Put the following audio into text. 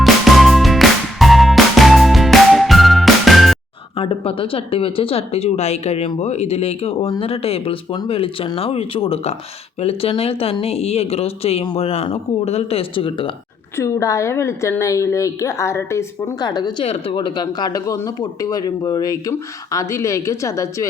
അടുപ്പത്ത് ചട്ടി വെച്ച് ചട്ടി ചൂടായി കഴിയുമ്പോൾ ഇതിലേക്ക് 1.5 ടേബിൾ സ്പൂൺ വെളിച്ചെണ്ണ ഒഴിച്ചു കൊടുക്കാം. വെളിച്ചെണ്ണയിൽ തന്നെ ഈ എഗ് റോസ്റ്റ് ചെയ്യുമ്പോഴാണ് കൂടുതൽ ടേസ്റ്റ് കിട്ടുക. ചൂടായ വെളിച്ചെണ്ണയിലേക്ക് 1/2 ടീസ്പൂൺ കടുക് ചേർത്ത് കൊടുക്കാം. കടുക് ഒന്ന് പൊട്ടി വരുമ്പോഴേക്കും അതിലേക്ക് ചതച്ച്.